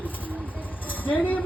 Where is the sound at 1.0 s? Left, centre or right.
Left.